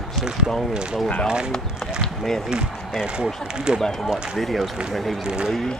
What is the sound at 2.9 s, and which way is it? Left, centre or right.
Speech, centre.